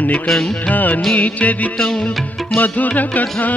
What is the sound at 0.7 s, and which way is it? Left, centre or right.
Music, left.